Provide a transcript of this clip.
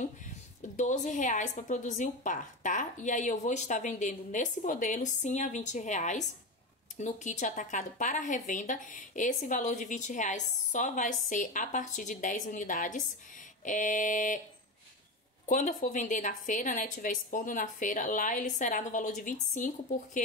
R$ 12 para produzir o par, tá? E aí eu vou estar vendendo nesse modelo, sim, a R$ 20, no kit atacado para revenda. Esse valor de R$ 20 só vai ser a partir de 10 unidades. Quando eu for vender na feira, né, estiver expondo na feira, lá ele será no valor de 25, porque